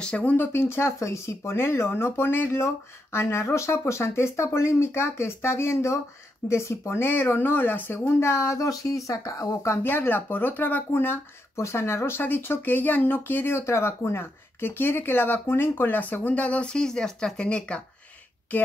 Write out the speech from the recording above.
Segundo pinchazo y si ponerlo o no ponerlo, Ana Rosa, pues ante esta polémica que está habiendo de si poner o no la segunda dosis o cambiarla por otra vacuna, pues Ana Rosa ha dicho que ella no quiere otra vacuna, que quiere que la vacunen con la segunda dosis de AstraZeneca, que